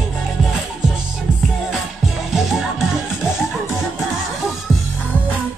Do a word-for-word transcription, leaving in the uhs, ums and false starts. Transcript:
조심스럽게 흔들어봐, 흔들어봐.